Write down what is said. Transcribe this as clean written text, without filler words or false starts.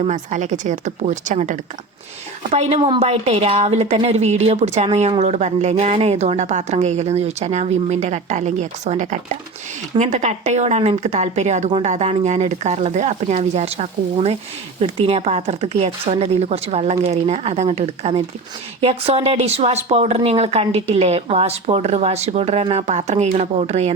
മസാലയൊക്കെ ചേർത്ത് പൊരിച്ചങ്ങോട്ട് എടുക്കാം. അപ്പോൾ അതിന് മുമ്പായിട്ടേ രാവിലെ തന്നെ ഒരു വീഡിയോ പിടിച്ചാന്ന് ഞങ്ങളോട് പറഞ്ഞില്ലേ, ഞാൻ ഏതുകൊണ്ടാണ് പാത്രം കഴുകലെന്ന് ചോദിച്ചാൽ ഞാൻ വിമ്മിന്റെ കട്ട അല്ലെങ്കിൽ എക്സോന്റെ കട്ട, ഇങ്ങനത്തെ കട്ടയോടാണ് എനിക്ക് താല്പര്യം. അതുകൊണ്ട് അതാണ് ഞാൻ എടുക്കാറുള്ളത്. അപ്പോൾ ഞാൻ വിചാരിച്ചു ആ കൂണ് എടുത്തിന് ആ പാത്രത്തേക്ക് എക്സോന്റെ ഇതിൽ കുറച്ച് വെള്ളം കയറിന് അതങ്ങോട്ട് എടുക്കാമെന്ന് കരുതി. എക്സോന്റെ dish wash powder നിങ്ങൾ കണ്ടിട്ടില്ലേ? വാഷ് പൗഡർ പറഞ്ഞാൽ പാത്രം കഴുകണ പൗഡർ.